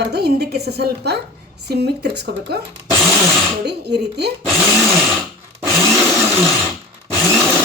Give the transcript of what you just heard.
ಹಿಂದಕ್ಕೆ ಸ್ವಲ್ಪ ಸಿಮ್ಮಿಗೆ ತಿರ್ಗಿಸ್ಕೋಬೇಕು ನೋಡಿ, ಈ ರೀತಿ.